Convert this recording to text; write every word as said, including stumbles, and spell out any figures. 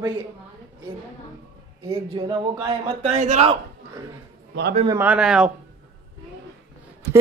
भाई एक एक जो है ना वो कहाँ है, मत कहाँ है, इधर आओ, वहाँ पे मेहमान आया, आओ।